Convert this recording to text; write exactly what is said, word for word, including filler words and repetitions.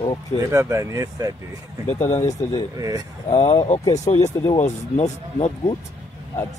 Okay. Better than yesterday. Better than yesterday. Yeah. Uh, okay, so yesterday was not not good. At